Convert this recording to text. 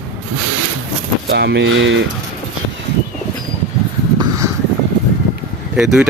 তো আমি এই দুইটা।